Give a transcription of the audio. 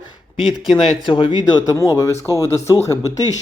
Під кінець цього відео, тому обов'язково дослухай, бо ти.